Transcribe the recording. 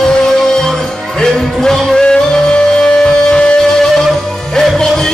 En tu amor he podido.